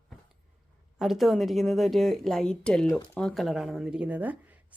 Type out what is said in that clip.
അടുത്ത് വന്നിരിക്കുന്നത് ഒരു ലൈറ്റ് യെല്ലോ ആ കളറാണ് വന്നിരിക്കുന്നത്.